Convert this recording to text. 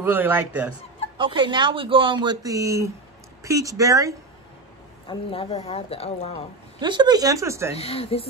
Really like this. Okay, now we're going with the Peachberry. I've never had that. Oh, wow. This should be interesting. This